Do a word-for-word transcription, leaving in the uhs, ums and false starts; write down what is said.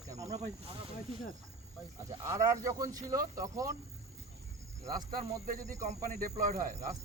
আমরা পাইছি স্যার। আচ্ছা, আর আর যখন ছিল তখন রাস্তার মধ্যে যদি কোম্পানি ডিপ্লয়েড হয়, রাস্তা।